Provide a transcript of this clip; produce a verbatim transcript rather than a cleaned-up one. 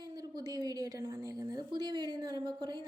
ഇന്നൊരു പുതിയ വീഡിയോ ആയിട്ടാണ് വന്നേക്കുന്നത്. പുതിയ വീഡിയോ എന്ന് പറയുമ്പോൾ കുറേ.